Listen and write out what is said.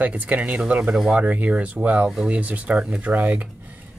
Like it's going to need a little bit of water here as well. The leaves are starting to drag.